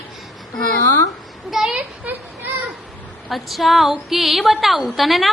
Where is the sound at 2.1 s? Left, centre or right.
Right.